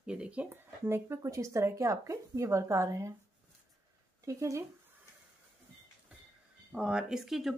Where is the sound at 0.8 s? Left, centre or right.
Right.